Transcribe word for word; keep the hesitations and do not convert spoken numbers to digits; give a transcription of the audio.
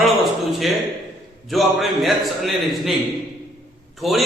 વસ્તુ છે. જો આપણે મેથ્સ અને રિઝનિંગ થોડી.